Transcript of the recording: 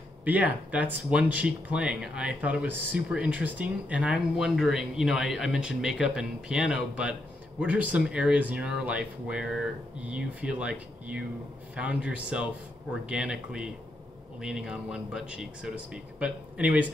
But yeah, that's one cheek playing. I thought it was super interesting, and I'm wondering, you know, I mentioned makeup and piano, but what are some areas in your life where you feel like you found yourself organically leaning on one butt cheek, so to speak? But anyways,